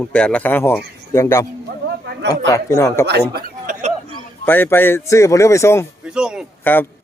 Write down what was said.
8ราคาห้องเครื่องดำ เอาฝากพี่น้องครับผม ไปซื้อบ่หรือไปส่ง ไปส่ง ครับ